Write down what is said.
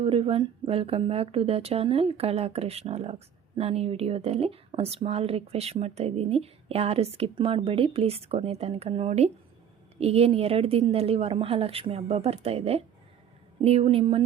Everyone, welcome back to the channel Kalakrishna vlogs. ನಾನು ಈ ವಿಡಿಯೋದಲ್ಲಿ ಒಂದು ಸ್ಮಾಲ್ ರಿಕ್ವೆಸ್ಟ್ ಮಾಡ್ತಾಯಿದ್ದೀನಿ, ಯಾರು ಸ್ಕಿಪ್ ಮಾಡಬೇಡಿ ಪ್ಲೀಸ್, ಕೊನೆ ತನಕ ನೋಡಿ. ಈಗೇನು 2 ದಿನದಲ್ಲಿ ವರಮಹಾಲಕ್ಷ್ಮಿ ಹಬ್ಬ ಬರ್ತಾಯಿದೆ. ನೀವು ನಿಮ್ಮ